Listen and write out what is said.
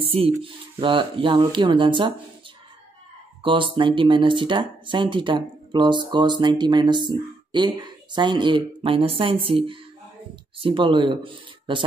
C। र यो हाम्रो के हुन जान्छ? Cos 90 minus theta sine theta plus cos 90 minus A sine A minus sine C। Simple हो यो। र।